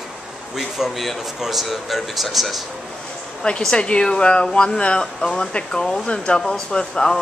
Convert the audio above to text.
week for me, and of course a very big success. Like you said, you won the Olympic gold in doubles with